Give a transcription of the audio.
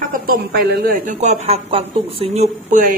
เฮาก็ต้มไปเรื่อยๆ จนกว่าผักกวางตุ้งสิยุบเปื่อย